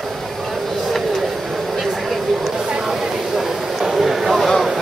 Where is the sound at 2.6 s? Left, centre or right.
Centre.